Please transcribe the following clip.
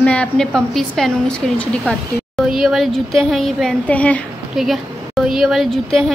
मैं अपने पंपीस पहनूंगी, इसके नीचे दिखाती हूँ। तो ये वाले जूते हैं, ये पहनते हैं, ठीक है। तो ये वाले जूते हैं।